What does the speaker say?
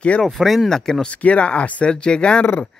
ofrenda que nos quiera hacer llegar.